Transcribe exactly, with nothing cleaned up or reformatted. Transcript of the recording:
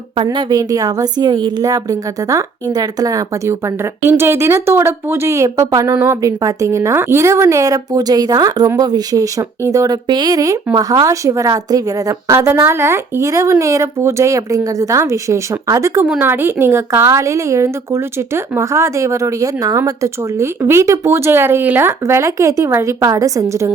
பண்ண வேண்டிய அவசியம் இல்லை அப்படிங்கறத தான் இந்த இடத்துல நான் பதிவு பண்றேன். இன்றைய தினத்தோட பூஜையை எப்ப பண்ணணும் அப்படின்னு பாத்தீங்கன்னா, இரவு நேர பூஜை தான் ரொம்ப விசேஷம். இதோட பேரே மகா சிவராத்திரி விரதம். அதனால இரவு நேர பூஜை அப்படிங்கிறது தான் விசேஷம். அதுக்கு முன்னாடி நீங்க காலையில எழுந்து குளிச்சுட்டு மகாதேவருடைய நாமத்தை சொல்லி வீட்டு பூஜை அறையில விளக்கேத்தி வழிபாடு செஞ்சிடுங்க.